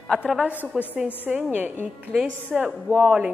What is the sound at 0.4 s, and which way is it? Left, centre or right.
A woman's voice, right.